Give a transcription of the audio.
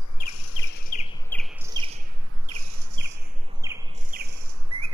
(no speech)